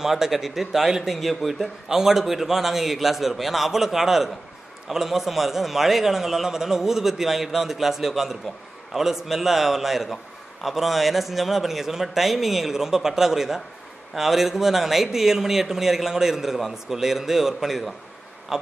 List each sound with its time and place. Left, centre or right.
0.0 s a man's voice: centre